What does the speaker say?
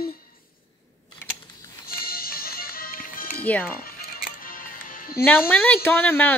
Yeah. Now, when I got him out